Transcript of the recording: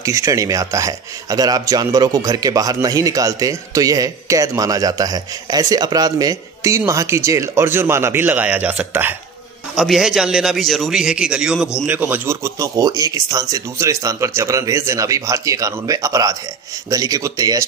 की श्रेणी में आता है। अगर आप जानवरों को घर के बाहर नहीं निकालते तो यह कैद माना जाता है। ऐसे अपराध में 3 माह की जेल और जुर्माना भी लगाया जा सकता है। अब यह जान लेना भी जरूरी है कि गलियों में घूमने को मजबूर कुत्तों को एक स्थान से दूसरे स्थान पर जबरन भेज देना भी भारतीय कानून में अपराध है। गली के कुत्ते या